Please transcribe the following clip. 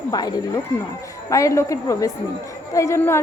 বাইরের লোক নয়, বাইরের লোকের প্রবেশ নেই। তাই জন্য।